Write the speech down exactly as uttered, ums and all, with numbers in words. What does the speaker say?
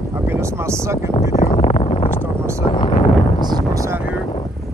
I've been, this is my second video. I'm gonna start my second one. This is what's out here.